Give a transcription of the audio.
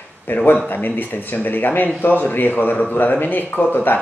Pero bueno, también distensión de ligamentos, riesgo de rotura de menisco, total.